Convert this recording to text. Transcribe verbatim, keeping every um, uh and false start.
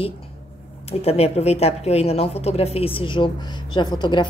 E também aproveitar, porque eu ainda não fotografei esse jogo, já fotografei.